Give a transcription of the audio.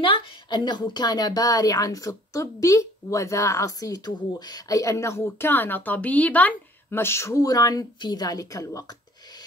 أنه كان بارعا في الطب وذاع صيته، أي أنه كان طبيبا مشهورا في ذلك الوقت.